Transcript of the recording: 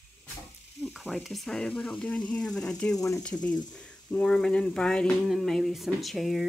I haven't quite decided what I'll do in here, but I do want it to be warm and inviting, and maybe some chairs.